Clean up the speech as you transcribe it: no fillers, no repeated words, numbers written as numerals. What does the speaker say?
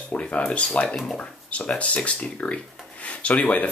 45 is slightly more, so that's 60 degree. So anyway, the